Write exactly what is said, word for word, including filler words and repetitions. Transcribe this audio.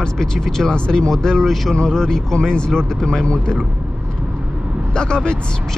Specifice lansării modelului și onorării comenzilor de pe mai multe luni. Dacă aveți și